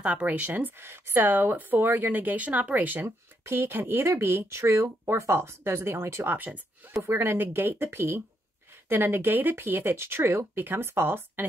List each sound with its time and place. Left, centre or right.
0.0 s speech: right
3.4 s speech: right
6.2 s speech: right
6.9 s speech: right